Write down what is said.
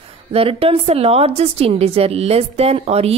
That returns the largest integer less than or